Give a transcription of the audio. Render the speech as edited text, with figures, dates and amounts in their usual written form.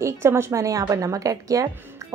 1 चम्मच मैंने यहाँ पर नमक ऐड किया है।